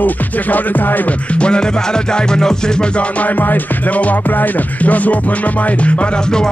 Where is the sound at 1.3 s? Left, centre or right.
Left.